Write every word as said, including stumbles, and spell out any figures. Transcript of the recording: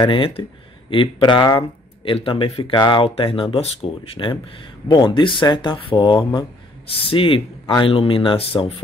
E para ele também ficar alternando as cores, né? Bom, de certa forma, se a iluminação for